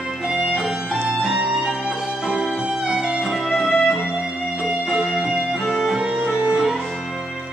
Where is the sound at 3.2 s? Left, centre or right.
Centre.